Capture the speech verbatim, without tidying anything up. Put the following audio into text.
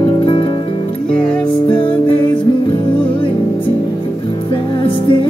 Yesterday's moon fast.